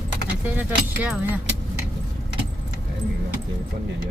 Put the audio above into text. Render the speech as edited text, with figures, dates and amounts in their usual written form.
Thế là cho xe nha. Cái này là chỉ con nhà.